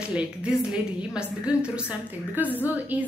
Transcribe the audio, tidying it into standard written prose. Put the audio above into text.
Like, this lady must be going through something because it's not easy.